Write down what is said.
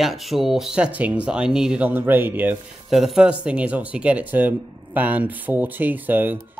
Actual settings that I needed on the radio. So the first thing is obviously get it to band 40, so